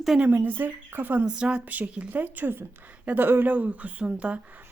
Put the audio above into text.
Denemenizi kafanız rahat bir şekilde çözün. Ya da öğle uykusunda.